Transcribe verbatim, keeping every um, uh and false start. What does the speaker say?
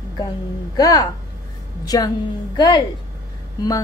Ganga, jungle.